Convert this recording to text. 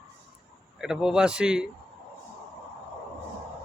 একটা প্রবাসী।